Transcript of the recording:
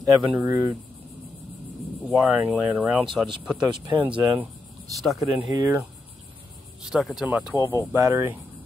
Evinrude wiring laying around, so I just put those pins in, stuck it in here, stuck it to my 12-volt battery.